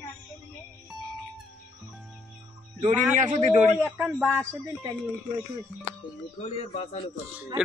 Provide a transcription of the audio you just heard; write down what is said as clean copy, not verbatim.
দড়ি নিয়ে আসো দি, দড়ি। একখান বাঁশ সেদিন টানিয়ে উঠে।